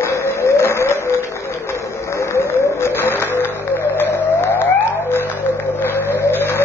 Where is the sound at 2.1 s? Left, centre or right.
Left.